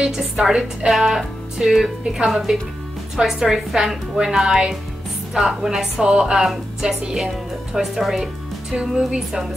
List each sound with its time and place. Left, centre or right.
0.0 s a woman's voice: centre
8.7 s a woman's voice: centre